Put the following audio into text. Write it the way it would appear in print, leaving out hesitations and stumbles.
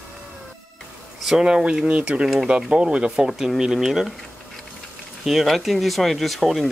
So now we need to remove that bolt with a 14mm. Here, I think this one is just holding